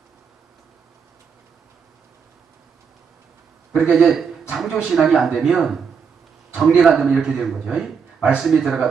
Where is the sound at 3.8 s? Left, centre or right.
Centre.